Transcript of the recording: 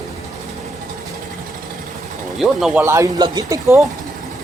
Oh, yun, nawala yung lagitik oh.